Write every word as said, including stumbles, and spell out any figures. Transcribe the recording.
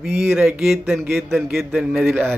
كبيرة جدا جدا جدا للنادي الأهلي.